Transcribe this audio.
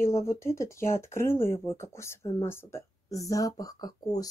Вот этот, я открыла его, и кокосовое масло, да, запах кокоса.